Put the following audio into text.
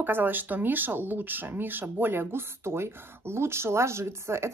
Оказалось, что Миша лучше, Миша более густой, лучше ложится.